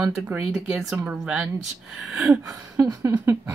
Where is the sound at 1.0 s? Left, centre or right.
Right.